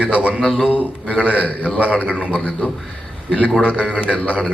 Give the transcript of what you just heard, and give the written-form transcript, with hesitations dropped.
ಒನ್ನಲ್ಲೂ ಕವಿಗಳೇ ಎಲ್ಲ ಹಾಡುಗಳನ್ನು ಬರೆದಿದ್ದು, ಇಲ್ಲಿ ಕೂಡ ಕವಿಗಳೇ ಎಲ್ಲ ಹಾಡುಗಳು.